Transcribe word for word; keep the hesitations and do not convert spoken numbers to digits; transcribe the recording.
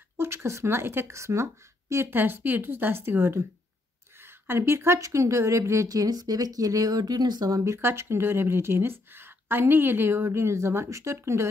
Uç kısmına, etek kısmına bir ters bir düz lastik ördüm. Hani birkaç günde örebileceğiniz, bebek yeleği ördüğünüz zaman birkaç günde örebileceğiniz, anne yeleği ördüğünüz zaman üç dört günde.